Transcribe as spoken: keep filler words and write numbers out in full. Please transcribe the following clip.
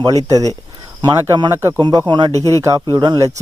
வலித்தது. மணக்க மணக்க கும்பகோண டிகிரி காபியுடன்.